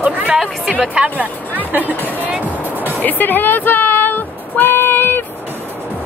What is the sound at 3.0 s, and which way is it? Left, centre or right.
Music, left.